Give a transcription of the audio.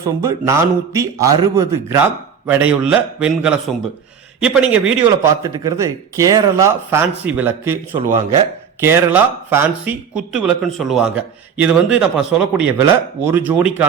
சொம்பு 460 கிராம் எடையுள்ள வெண்கல சொம்பு. இப்போ நீங்க வீடியோல பார்த்துட்டு இருக்கிறது கேரளா ஃபேன்சி விளக்கு சொல்லுவாங்க, கேரளா ஃபேன்சி குத்து விளக்குன்னு சொல்லுவாங்க. இது வந்து நம்ம சொல்லக்கூடிய விலை ஒரு ஜோடிக்கான.